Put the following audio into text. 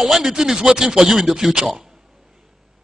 When the thing is waiting for you in the future.